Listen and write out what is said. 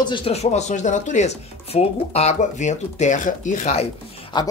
As transformações da natureza: fogo, água, vento, terra e raio. Agora,